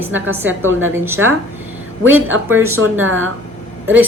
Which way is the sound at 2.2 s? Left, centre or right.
Right.